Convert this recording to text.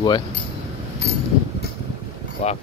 Gue. Wah.